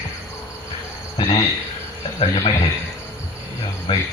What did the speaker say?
ทีนี้เรายังไม่เห็น ยังไม่